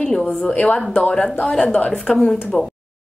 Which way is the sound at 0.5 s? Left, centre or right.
Left.